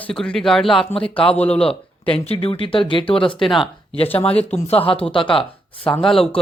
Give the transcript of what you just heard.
Security गार्डला आतमध्ये का बोलवलं? त्यांची ड्युटी तर गेटवर असते ना? याच्या मागे तुमचा हात होता का? सांगा लवकर.